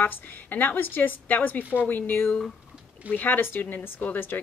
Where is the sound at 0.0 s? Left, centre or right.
Left.